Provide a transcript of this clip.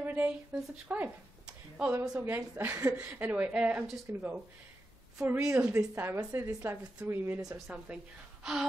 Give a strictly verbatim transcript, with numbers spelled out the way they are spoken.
Every day, then subscribe. Oh, that was so gangsta. Anyway, uh, I'm just gonna go. For real this time. I said this like for three minutes or something.